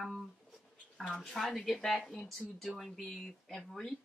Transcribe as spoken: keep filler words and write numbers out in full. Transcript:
I'm, I'm trying to get back into doing these every